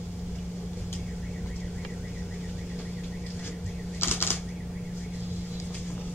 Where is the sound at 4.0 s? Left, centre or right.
Left.